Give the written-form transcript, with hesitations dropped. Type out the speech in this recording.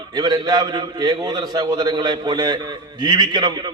ഇവരെല്ലാവരും ഏകോദര സഹോദരങ്ങളെ പോലെ ജീവിക്കണം.